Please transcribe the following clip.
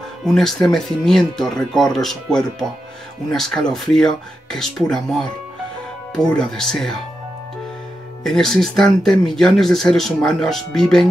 Un estremecimiento recorre su cuerpo, un escalofrío que es puro amor, puro deseo. En ese instante, millones de seres humanos viven.